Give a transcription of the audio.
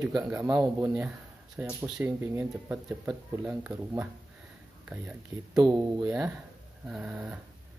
Juga nggak mau bun ya, saya pusing, pingin cepat-cepat pulang ke rumah kayak gitu ya. Nah.